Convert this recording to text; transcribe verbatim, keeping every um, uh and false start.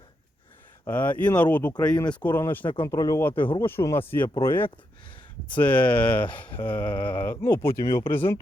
Е, І народ України скоро почне контролювати гроші. У нас є проєкт. Це, е, ну, потім його презентую.